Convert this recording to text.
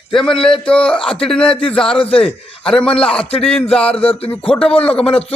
ते म्हणले तो आतडी नाही, ती जारच आहे. अरे म्हणलं, आतडी आणि जार जर तुम्ही खोटं बोललो का म्हणा.